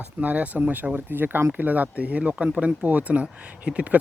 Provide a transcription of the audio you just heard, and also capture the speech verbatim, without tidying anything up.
असणाऱ्या समस्यावरती जे काम केलं जाते, हे लोकांपर्यंत पोहोचणं हे तितकंच.